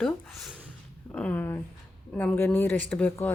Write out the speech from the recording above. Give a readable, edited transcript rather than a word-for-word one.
ನಮಗೆ ನೀರು ಎಷ್ಟು ಬೇಕೋ.